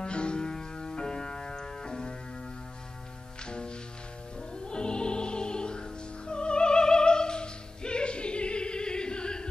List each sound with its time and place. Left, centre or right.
0.0 s music: left
3.4 s music: left